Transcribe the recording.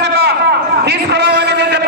తీసుకురావాలి.